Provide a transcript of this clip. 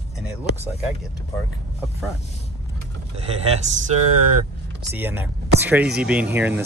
And it looks like I get to park up front. Yes, sir. See you in there. It's crazy being here in the